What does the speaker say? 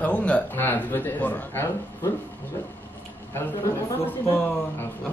Tahu nggak? Nah, dibaca Al-Furqan. Al-Furqan.